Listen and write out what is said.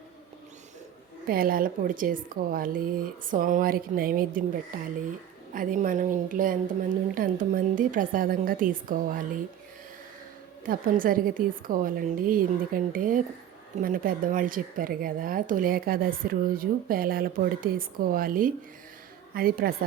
పేలాల పొడి చేసుకోవాలి. సోమవారికి నైవేద్యం పెట్టాలి. అది మనం ఇంట్లో ఎంతమంది ఉంటే అంతమంది ప్రసాదంగా తీసుకోవాలి. తప్పనిసరిగా తీసుకోవాలండి. ఎందుకంటే మన పెద్దవాళ్ళు చెప్పారు కదా, తొలి ఏకాదశి రోజు పేలాల పొడి తీసుకోవాలి, అది ప్రసాదం.